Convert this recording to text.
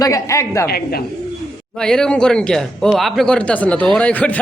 টাকা একদম। একদম। ভাই, এরকম করেন কে? ও, আপনি করতেছেন না তো, ওরাই করতে।